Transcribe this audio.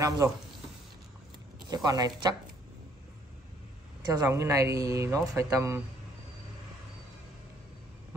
Năm rồi. Cái quạt này chắc theo dòng như này thì nó phải tầm.